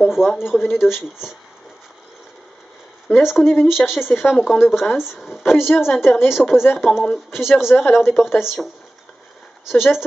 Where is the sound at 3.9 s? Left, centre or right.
Centre.